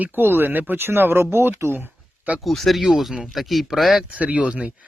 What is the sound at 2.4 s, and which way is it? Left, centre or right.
Speech, centre.